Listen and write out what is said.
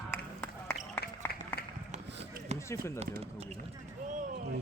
몇 시에 끝나세요, 거기는?